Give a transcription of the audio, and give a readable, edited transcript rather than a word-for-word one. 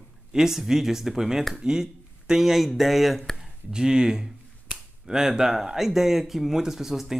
Esse vídeo, esse depoimento, e tem a ideia de, né, a ideia que muitas pessoas têm.